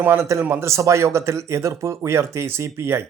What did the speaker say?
തീരുമാനത്തിൽ മന്ത്രിസഭാ യോഗത്തിൽ എതിർപ്പ് ഉയർത്തി CPI.